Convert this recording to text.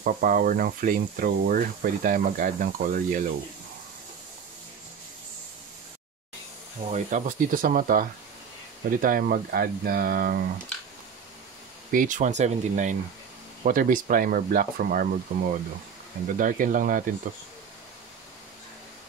Pa-power ng flamethrower, pwede tayo mag-add ng color yellow. Okay, tapos dito sa mata, pwede tayo mag-add ng PH179 water-based primer black from Armored Komodo. And darken lang natin to.